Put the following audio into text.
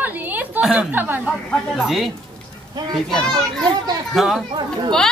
बोली सोचत का बानी? जी ठीक है। हाँ।